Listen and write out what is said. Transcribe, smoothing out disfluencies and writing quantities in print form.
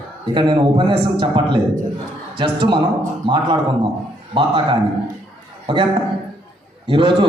ఇక్కడ నేను ఉపన్యాసం చెప్పట్లేదు, జస్ట్ మనం మాట్లాడుకుందాం బాతా కానీ. ఓకే, ఈరోజు.